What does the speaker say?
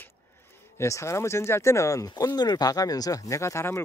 예, 사과나무 전지할 때는 꽃눈을 봐가면서 내가 다람을.